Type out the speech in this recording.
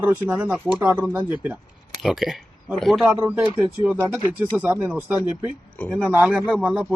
వచ్చిందని నాకు court order ఉందని చెప్పిన. ఓకే. మరి కోర్టు ఆర్డర్ ఉంటే తెచ్చి వద్దంటే తెచ్చిస్తా సార్, నేను వస్తా అని చెప్పి నిన్న 4 గంటలకు మళ్ళీ.